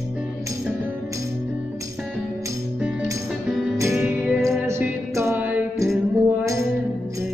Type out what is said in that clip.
Tiesit kaiken mua ennen.